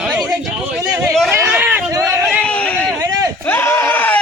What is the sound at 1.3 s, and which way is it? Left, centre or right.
Speech, right.